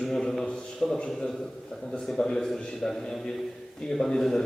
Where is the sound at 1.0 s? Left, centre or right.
Left.